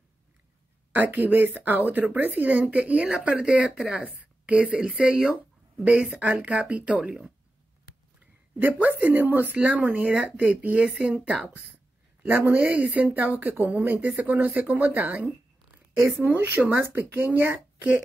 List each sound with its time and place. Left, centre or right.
0.9 s speech: right
8.2 s speech: right